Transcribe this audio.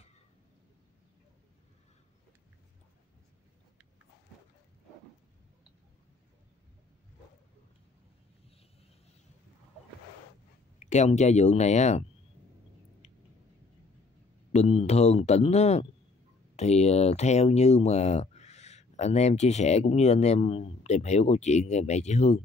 Cái ông cha dượng này á, bình thường tỉnh á, thì theo như mà anh em chia sẻ cũng như anh em tìm hiểu câu chuyện về mẹ chị Hương.